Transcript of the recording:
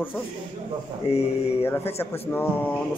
Y a la fecha pues no.